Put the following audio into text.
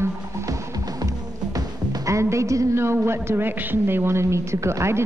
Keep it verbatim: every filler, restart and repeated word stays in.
And they didn't know what direction they wanted me to go. I didn't.